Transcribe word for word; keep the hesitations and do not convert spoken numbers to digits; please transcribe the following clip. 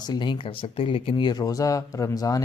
नहीं कर सकते, लेकिन ये रोज़ा रमज़ान।